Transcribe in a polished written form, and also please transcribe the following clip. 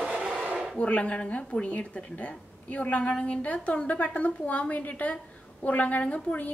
ഉരുളൻകിഴങ്ങ് പുഴുങ്ങിയെടുത്തിട്ടുണ്ട്. ഈ ഉരുളൻകിഴങ്ങിന്റെ തൊണ്ട് പെട്ടെന്ന് പോകാൻ വേണ്ടിയിട്ട് ഉരുളൻകിഴങ്ങ് പുഴുങ്ങി.